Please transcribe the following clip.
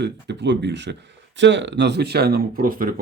тепло більше. Це на звичайному просторі.